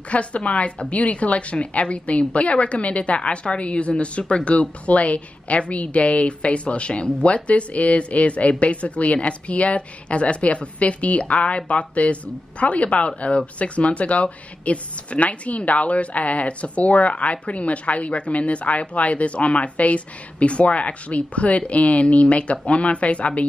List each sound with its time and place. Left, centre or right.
0.1 s speech: left